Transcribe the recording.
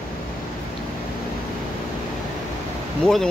More than